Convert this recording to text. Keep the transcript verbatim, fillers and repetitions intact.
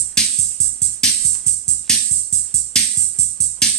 (no speech)